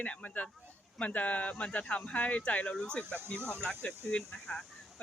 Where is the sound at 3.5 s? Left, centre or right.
Centre.